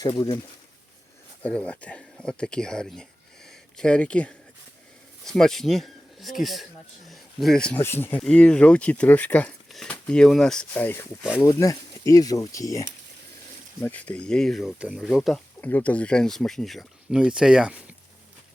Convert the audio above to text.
Ще будемо рвати. От такі гарні черики. Смачні. Дуже смачні. І жовті трошки є у нас. Ай, упало одне. І жовті є. Бачите, є і жовта. Ну, жовта, звичайно, смачніша. Ну і це я.